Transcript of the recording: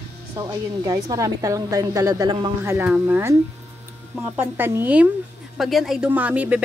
So, ayun guys, marami talang dala-dalang mga halaman, mga pantanim. Pag yan ay dumami,